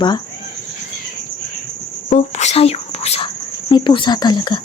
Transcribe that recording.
Ba? Oh, pusa yung pusa. May pusa talaga.